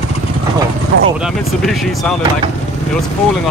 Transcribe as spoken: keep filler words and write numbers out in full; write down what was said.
Oh, bro, that Mitsubishi sounded like it was falling.